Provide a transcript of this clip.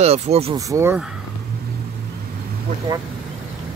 4 for 4. Which one?